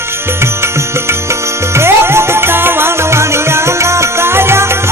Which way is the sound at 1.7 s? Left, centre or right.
Right.